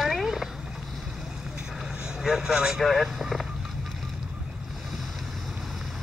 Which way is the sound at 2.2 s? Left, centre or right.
Centre.